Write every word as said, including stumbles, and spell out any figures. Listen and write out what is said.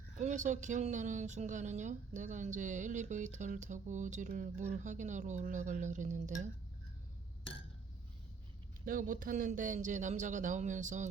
꿈에서 기억나는 순간은요, 내가 이제 엘리베이터를 타고 어디를 뭘 확인하러 올라가려고 그랬는데요. 내가 못 탔는데 이제 남자가 나오면서.